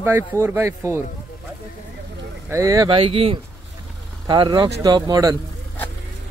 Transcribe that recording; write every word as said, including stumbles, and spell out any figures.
By four by four ये भाई की थार rocks top model.